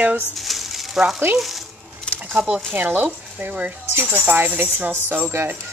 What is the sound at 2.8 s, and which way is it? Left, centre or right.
Speech, right.